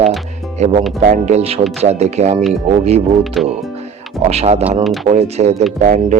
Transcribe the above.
এবং প্যান্ডেল সজ্জা দেখে আমি অভিভূত। অসাধারণ করেছে এদের প্যান্ডেল।